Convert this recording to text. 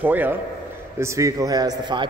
Sequoia. This vehicle has the 5.